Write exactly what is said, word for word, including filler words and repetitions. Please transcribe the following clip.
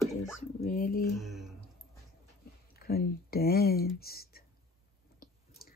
It's really condensed.